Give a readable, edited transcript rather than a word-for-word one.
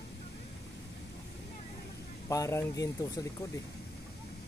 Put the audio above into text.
Parang ginto sa likod eh.